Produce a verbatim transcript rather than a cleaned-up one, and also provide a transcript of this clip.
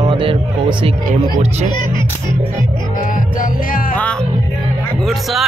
আমাদের কৌশিক এম করছে। Good shot.